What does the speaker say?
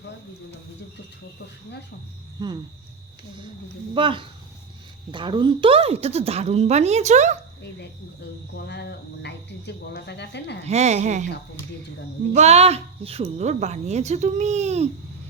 বিজু তো ছোট সিংহাসন। বাহ, দারুণ তো, এটা তো দারুণ বানিয়েছো। এই দেখ, গলা নাইটির যে গলাটা কাটে না, হ্যাঁ হ্যাঁ হ্যাঁ কাপড় দিয়ে জোড়ানো। বাহ, কি সুন্দর বানিয়েছো তুমি।